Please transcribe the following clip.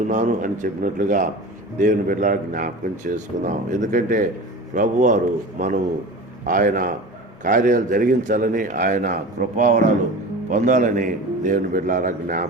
ఉన్నాను అని చెప్పినట్లుగా దేవుని బిడ్డలారా జ్ఞాపకం చేసుకుందాం. ఎందుకంటే ప్రభువారు మనము ఆయన కార్యాలు జరిగించాలని, ఆయన కృపావరాలు పొందాలని దేవుని బిడ్డలారా జ్ఞాపకం.